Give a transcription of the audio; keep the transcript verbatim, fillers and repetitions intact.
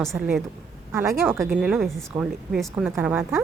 అవసరం లేదు. అలాగే ఒక గిన్నెలో వేసేసుకోండి. వేసుకున్న తర్వాత.